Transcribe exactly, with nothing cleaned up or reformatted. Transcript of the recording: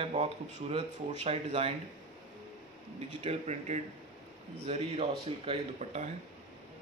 बहुत खूबसूरत four side designed digital printed जरी raw silk का ये दुपट्टा है।